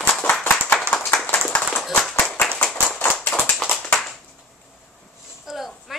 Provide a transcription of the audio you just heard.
Hello, my